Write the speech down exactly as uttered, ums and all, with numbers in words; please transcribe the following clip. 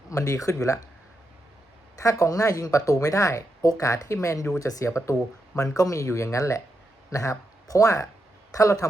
มันดีขึ้นอยู่แล้ว ถ้ากองหน้ายิงประตูไม่ได้ โอกาสที่แมนยูจะเสียประตู มันก็มีอยู่อย่างนั้นแหละนะครับ เพราะว่าถ้าเราทำ